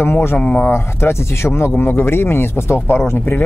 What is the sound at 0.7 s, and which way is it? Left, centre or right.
Speech, left.